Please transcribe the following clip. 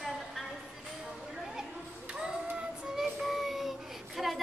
アイスルームで、あー冷たい。体。